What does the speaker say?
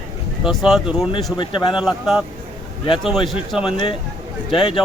तसंच रोडनी शुभेच्छा बॅनर लागतात. याचं वैशिष्ट्य म्हणजे जय जवान.